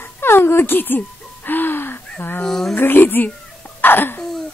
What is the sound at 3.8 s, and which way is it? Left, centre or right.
Cough, left.